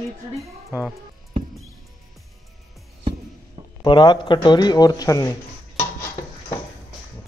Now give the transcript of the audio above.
हाँ, परात, कटोरी और छलनी।